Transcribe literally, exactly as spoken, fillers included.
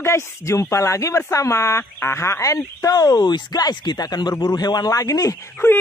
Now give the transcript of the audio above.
Guys, jumpa lagi bersama A H N Toys. Guys, kita akan berburu hewan lagi nih. Wih.